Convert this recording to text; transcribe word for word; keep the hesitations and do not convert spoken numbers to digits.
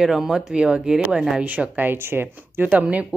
રમત વગેરે બનાવી શકાય છે. જો તમને.